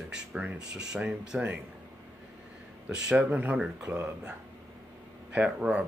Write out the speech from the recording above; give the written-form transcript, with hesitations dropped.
Experienced the same thing. The 700 Club, Pat Robertson.